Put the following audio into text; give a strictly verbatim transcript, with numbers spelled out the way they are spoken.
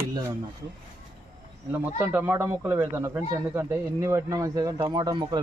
వెళ్ళదు అన్నట్టు. ఇలా మొత్తం టమాటా ముక్కలు పెడతాను ఫ్రెండ్స్, ఎందుకంటే ఎన్ని పట్టినా మంచిగా కానీ టమాటా ముక్కలు.